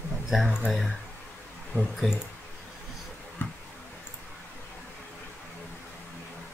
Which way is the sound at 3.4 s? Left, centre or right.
Left.